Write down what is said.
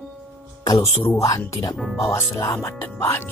Kalau suruhan tidak membawa selamat dan bahagia.